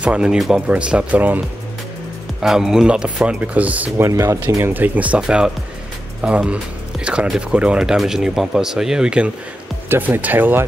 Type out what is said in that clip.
Find a new bumper and slap that on. Well, not the front, because when mounting and taking stuff out, it's kind of difficult. I don't want to damage a new bumper. So yeah, we can definitely tail light.